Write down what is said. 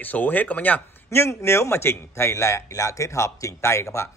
Số hết các bác nhá. Nhưng nếu mà chỉnh thì lại là kết hợp chỉnh tay các bạn.